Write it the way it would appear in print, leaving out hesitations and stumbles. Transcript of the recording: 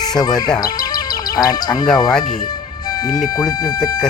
ಉತ್ಸವದ ಅಂಗವಾಗಿ ಇಲ್ಲಿ ಕುಳಿತಿರ್ತಕ್ಕ.